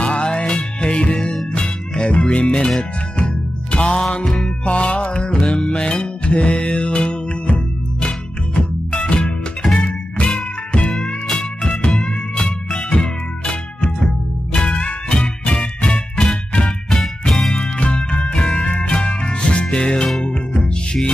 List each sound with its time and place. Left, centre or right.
0.0 s music: left
3.7 s music: left
15.9 s music: centre
17.3 s music: centre
17.6 s music: left